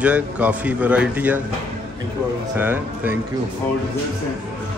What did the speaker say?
है, काफ़ी वैरायटी है। Thank you. और desserts हैं।